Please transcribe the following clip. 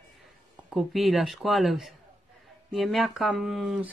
Cu copiii la școală. Mie mi-a cam.